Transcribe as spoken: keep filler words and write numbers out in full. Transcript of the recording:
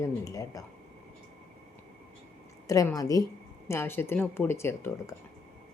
ഒന്നുമില്ല കേട്ടോ. ഇത്രയും മതി. ഇനി ആവശ്യത്തിന് ഉപ്പ് കൂടി ചേർത്ത് കൊടുക്കാം.